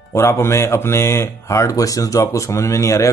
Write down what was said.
और आप हमें अपने हार्ड क्वेश्चंस जो आपको समझ में नहीं आ रहे,